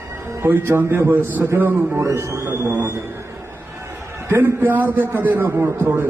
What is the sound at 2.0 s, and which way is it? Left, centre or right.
Speech, right.